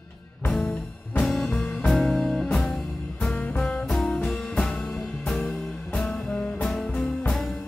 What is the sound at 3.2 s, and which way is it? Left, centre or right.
Music, centre.